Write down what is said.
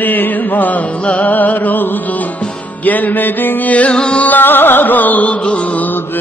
Ağlar oldu, gelmedin yıllar oldu.